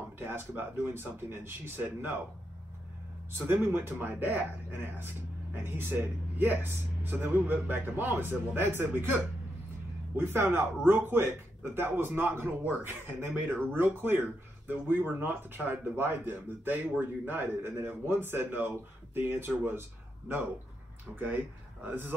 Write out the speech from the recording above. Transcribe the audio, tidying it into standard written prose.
To ask about doing something, and she said no. So then we went to my dad and asked, and he said yes. So then we went back to Mom and said, well, Dad said we could. We found out real quick that that was not going to work, and they made it real clear that we were not to try to divide them, that they were united, and that if one said no, the answer was no. Okay? This is